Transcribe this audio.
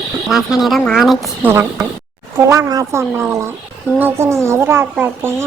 ராசி நிறம் ஆரஞ்சு நிறம். துலாம் ராசி அன்பர்களே, இன்னைக்கு நீங்கள் எதிர்பார்ப்பீங்க.